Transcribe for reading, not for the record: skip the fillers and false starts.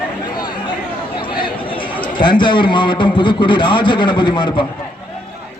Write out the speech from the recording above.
தஞ்சாவூர் மாவட்டம் புதுக்குடி ராஜகணபதி மாடுப்பா.